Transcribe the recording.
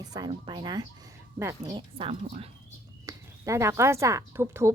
ใส่ลงไปนะ แบบนี้3หัว แล้วดาวก็จะทุบๆ